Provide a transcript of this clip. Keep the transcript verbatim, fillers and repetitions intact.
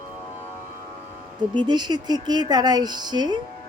তো বিদেশে থেকে তারা এসছে।